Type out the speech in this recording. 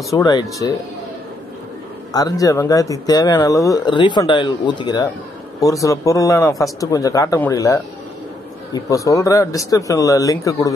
சூடாயிடுச்சு. அரிஞ்ச வெங்காயத்துக்கு தேவையான அளவு ரீஃபண்ட் ஆயில் ஊற்றிக்கிறேன். ஒரு சில பொருள்லாம் நான் ஃபஸ்ட்டு கொஞ்சம் காட்ட முடியல, இப்போ சொல்கிற டிஸ்கிரிப்ஷனில் லிங்க்கு கொடுக்குறேன்.